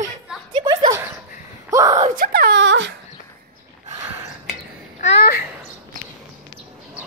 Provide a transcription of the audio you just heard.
찍고 있어. 와, 미쳤다. 아.